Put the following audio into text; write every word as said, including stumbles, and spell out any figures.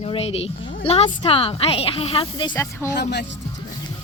Already. Last time I I have this at home. How much did you buy?